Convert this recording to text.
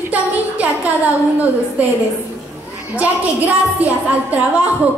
A cada uno de ustedes, ya que gracias al trabajo.